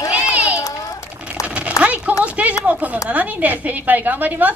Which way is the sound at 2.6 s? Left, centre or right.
Right.